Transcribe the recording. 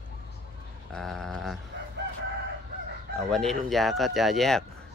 วันนี้ลุงยาก็จะแยก